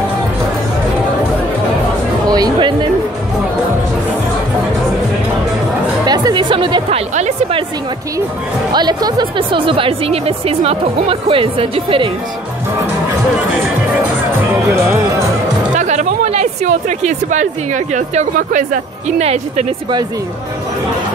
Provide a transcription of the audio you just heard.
Oi, Brendan. Presta atenção no detalhe. Olha esse barzinho aqui. Olha todas as pessoas do barzinho e vê se vocês notam alguma coisa diferente. Tá, agora vamos olhar esse outro aqui, esse barzinho aqui, ó. Se tem alguma coisa inédita nesse barzinho.